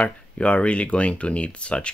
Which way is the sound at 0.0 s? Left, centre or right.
Left.